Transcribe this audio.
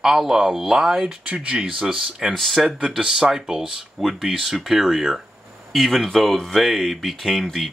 Allah lied to Jesus and said the disciples would be superior, even though they became the